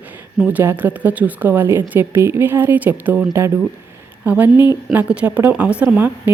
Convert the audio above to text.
నువ్వు జాగ్రత్తగా చూసుకోవాలి అని చెప్పి విహారీ చెప్తూ ఉంటాడు. అవన్నీ నాకు చెప్పడం అవసరమా?